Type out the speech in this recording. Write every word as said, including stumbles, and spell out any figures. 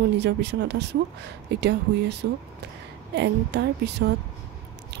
নিজৰ বিচনাত আছোঁ, এতিয়া শুই আছোঁ। এণ্ড তাৰপিছত।